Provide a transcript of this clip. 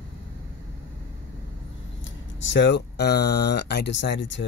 So, I decided to